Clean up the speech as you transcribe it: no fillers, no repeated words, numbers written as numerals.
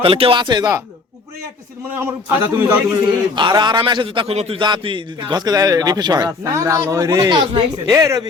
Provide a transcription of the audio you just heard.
তাহলে কেউ আছে, যা। উপরেই একটা ছিল, মানে আমার। আচ্ছা, তুমি যাও, তুমি। আর আরামে আসে জুতা খুঁজবো, তুই যা, তুই ঘসকে যা, রিফ্রেশ হয়। লয় রে। এ রবি।